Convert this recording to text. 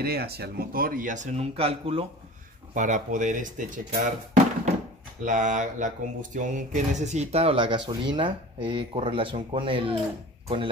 Hacia el motor y hacen un cálculo para poder checar la combustión que necesita o la gasolina con relación con el.